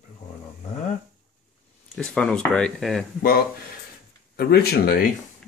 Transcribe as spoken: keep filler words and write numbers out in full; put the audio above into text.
Oil on there. This funnel's great, yeah. Well, originally.